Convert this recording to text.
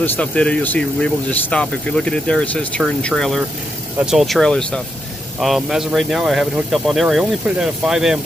Stuff there that you'll see labeled just stop. If you look at it there, it says turn trailer. That's all trailer stuff. As of right now, I have it hooked up on there. I only put it at a 5 amp.